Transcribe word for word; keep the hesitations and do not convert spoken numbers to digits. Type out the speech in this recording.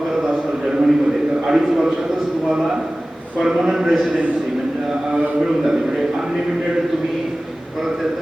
करत असाल जर्मनीमध्ये तर अडीच वर्षातच तुम्हाला परमनंट रेसिडेन्सी म्हणजे अ, मिळून जाते. म्हणजे अनलिमिटेड तुम्ही परत.